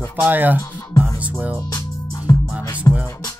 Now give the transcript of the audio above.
The fire, might as well, might as well.